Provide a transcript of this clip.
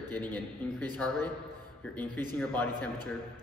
Getting an increased heart rate, you're increasing your body temperature.